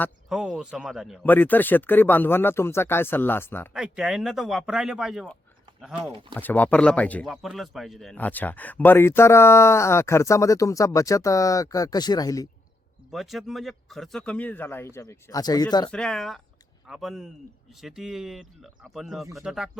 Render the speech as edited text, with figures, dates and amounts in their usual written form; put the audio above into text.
हो, समाधानी आहोत. बरं, इतर शेतकरी बांधवांना तुमचा काय सल्ला असणार? नाही, त्यांना तर वापरायला पाहिजे हो. अच्छा, वापरलं हो, पाहिजे. वापरलंच पाहिजे त्यांना. अच्छा, बरं, इतर खर्चामध्ये तुमचा बचत कशी राहिली? बचत म्हणजे खर्च कमी झाला याच्यापेक्षा. म्हणजे दुसऱ्या आपण शेती आपण खतं टाकतो.